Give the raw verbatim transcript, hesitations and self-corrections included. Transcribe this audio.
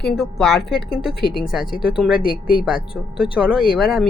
কিন্তু পারফেক্ট কিন্তু ফিটিংস আছে, তো তোমরা দেখতেই পাচ্ছ। তো চলো এবার আমি।